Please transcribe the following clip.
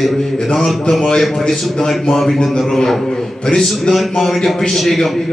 യഥാർത്ഥമായ പരിശുദ്ധാത്മാവിന്റെ നിറവ്, പരിശുദ്ധാത്മാവിന്റെ അഭിഷേകം.